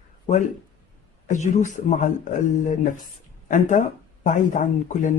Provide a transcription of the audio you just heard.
والجلوس مع النفس. أنت بعيد عن كل.